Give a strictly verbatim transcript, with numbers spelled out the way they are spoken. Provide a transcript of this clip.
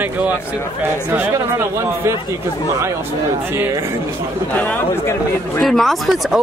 I go off super fast. I'm just gonna run a one fifty because Milesplit's here. And I'm just gonna be in the Dude, Milesplit's